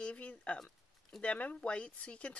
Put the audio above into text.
Gave you them in white so you can